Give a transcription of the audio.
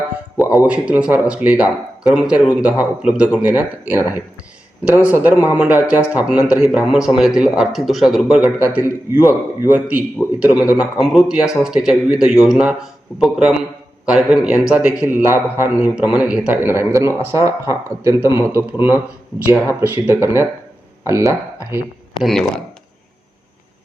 व आवश्यकतेनुसार असलेला कर्मचारी वृंद हा उपलब्ध करून देण्यात येणार आहे. मित्रांनो, सदर महामंडळाच्या स्थापनेनंतरही ब्राह्मण समाजातील आर्थिकदृष्ट्या दुर्बल घटकातील युवक, युवती व इतर उमेदवारांना अमृत या संस्थेच्या विविध योजना, उपक्रम, कार्यक्रम यांचा देखील लाभ हा नेहमीप्रमाणे घेता येणार आहे. मित्रांनो, असा हा अत्यंत महत्त्वपूर्ण GR हा प्रसिद्ध करण्यात आलेला आहे. धन्यवाद.